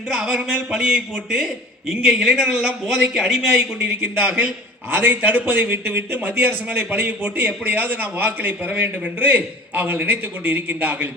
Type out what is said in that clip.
என்று அவர்கள் மேல் பழியை போட்டு இங்கே இளைஞர்கள் எல்லாம் போதைக்கு அடிமையாகி கொண்டிருக்கின்றார்கள். அதை தடுப்பதை விட்டுவிட்டு மத்திய அரசு மேலே பழியை போட்டு எப்படியாவது நாம் வாக்களை பெற வேண்டும் என்று அவர்கள் நினைத்துக் கொண்டு இருக்கின்றார்கள்.